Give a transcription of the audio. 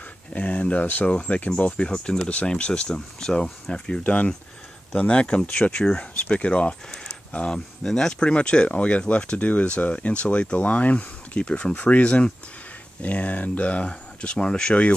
and so they can both be hooked into the same system. So after you've done that, come shut your spigot off. And that's pretty much it. All we got left to do is insulate the line, keep it from freezing, and I just wanted to show you.